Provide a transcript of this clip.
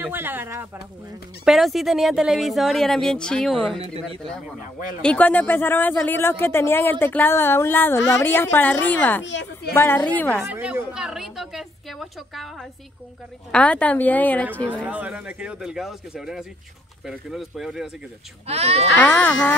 Mi abuela agarraba para jugar. Pero sí tenían televisor y eran bien chivos. Y cuando empezaron a salir los que tenían el teclado a un lado, lo abrías para arriba, para arriba. Un carrito que vos chocabas así con un carrito. Ah, también era chivo. Eran aquellos delgados que se abrían así, pero que uno les podía abrir así que se... Ajá.